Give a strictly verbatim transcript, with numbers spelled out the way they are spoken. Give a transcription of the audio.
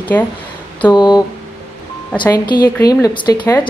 है। तो अच्छा, इनकी ये क्रीम लिपस्टिक है।